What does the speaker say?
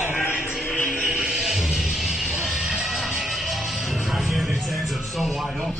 Ends up so wide open.